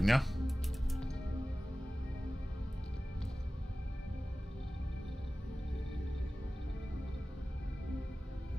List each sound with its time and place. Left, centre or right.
0.0 s music: centre